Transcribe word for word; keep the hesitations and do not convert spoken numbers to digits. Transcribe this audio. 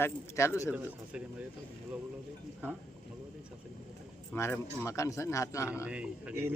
ચાલુ છે બધું. હા, મારે મકાન છે ને હાથમાં. નહીં.